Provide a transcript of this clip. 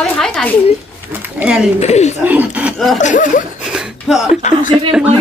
खायो।